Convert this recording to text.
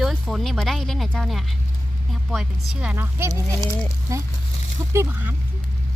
โดนฝนนี่บ่ได้เลยนะเจ้าเนี่ย เนี่ย ป่อยเป๋นเชื้อเนาะ เฮ้ย เฮ้ย เฮ้ย นะ ทุบปี้บ่หัน